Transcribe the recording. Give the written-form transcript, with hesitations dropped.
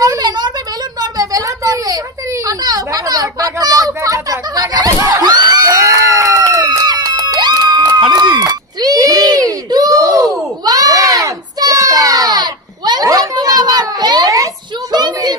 নড়বে, নড়বে, বেলুন নড়বে, বেলুন নড়বে। ফাটাও, ফাটাও, ফাটাও, ফাটাও। 3, 2, 1, start! Welcome to our page, Sumi.